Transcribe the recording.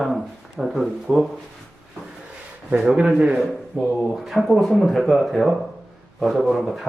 짜져 있고, 네, 여기는 이제 뭐 창고로 쓰면 될 것 같아요. 맞아보는 거 다.